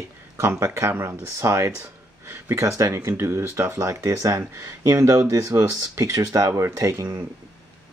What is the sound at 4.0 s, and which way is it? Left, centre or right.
Speech, right.